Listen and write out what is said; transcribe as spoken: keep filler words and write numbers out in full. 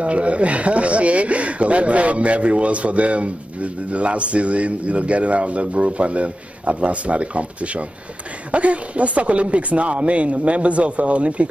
Because you know how nervy it was for them the, the last season, you know, getting out of the group and then advancing at the competition. Okay, let's talk Olympics now. I mean, members of uh, Olympic.